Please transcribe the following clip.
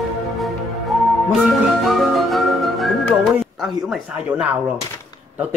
Masaka. Đúng rồi, tao hiểu mày sai chỗ nào rồi. Tao.